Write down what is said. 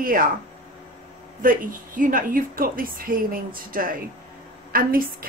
That, you know, you've got this healing to do, and this